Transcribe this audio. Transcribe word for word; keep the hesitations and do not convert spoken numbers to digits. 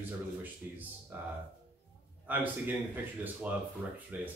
I really wish these, uh, obviously getting the picture disc love for Records for Days.